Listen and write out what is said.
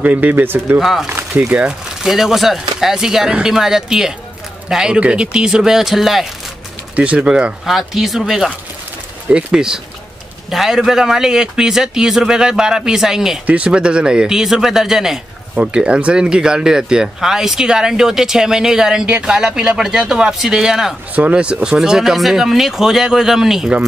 कहीं पे भी बेच सकते हो। हाँ। ठीक है। ये देखो सर, ऐसी गारंटी में आ जाती है। 2.5 रुपए की 30 रुपए का छल्ला है। 30 रुपए का? हाँ, 30 रुपए का एक पीस। 2.5 रुपए का मालिक एक पीस है, 30 रुपए का 12 पीस आएंगे। 30 रुपए दर्जन है ये? 30 रुपए दर्जन है। Okay, and sir इनकी गारंटी रहती है? हाँ, इसकी गारंटी होती है, 6 महीने की गारंटी है। काला पीला पड़ जाए तो वापसी दे जाना। सोने से कम नहीं, खो जाए कोई गम नहीं। गम।